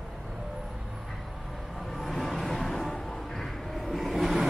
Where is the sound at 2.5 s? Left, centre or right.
Centre.